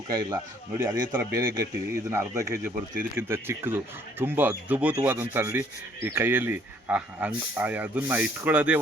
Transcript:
ಇಲ್ಲ ನೋಡಿ. ಅದೇ ಥರ ಬೇರೆ ಗಟ್ಟಿ, ಇದನ್ನು ಅರ್ಧ ಕೆಜಿ ಬರುತ್ತೆ. ಇದಕ್ಕಿಂತ ಚಿಕ್ಕದು, ತುಂಬ ಅದ್ಭುತವಾದಂಥ ನೋಡಿ. ಈ ಕೈಯಲ್ಲಿ ಅದನ್ನು ಇಟ್ಕೊಳ್ಳೋದೇ.